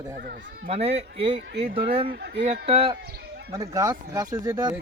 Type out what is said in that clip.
মানে এই ধরেন এই একটা মানে গাছে যেটা।